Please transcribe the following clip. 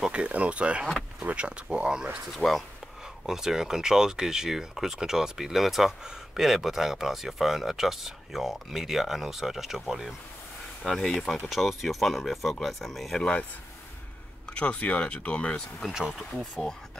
Pocket and also a retractable armrest as well. On steering controls gives you cruise control and speed limiter, being able to hang up and answer your phone, adjust your media and also adjust your volume. Down here you find controls to your front and rear fog lights and main headlights, controls to your electric door mirrors, and controls to all four.